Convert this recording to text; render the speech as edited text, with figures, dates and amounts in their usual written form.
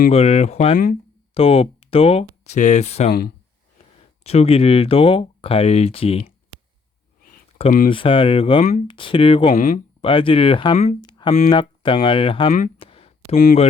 둥글환 도읍도 재성 죽일도 갈지. 검살검 칠공 빠질함 함락당할함 둥글.